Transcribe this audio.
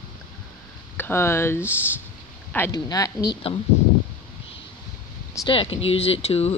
Because I do not need them. Instead, I can use it to